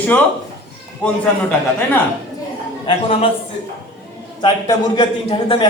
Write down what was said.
255 টাকা, তাই না? এখন আমরা চারটা মুরগি আর তিনটা হাঁসের দাম।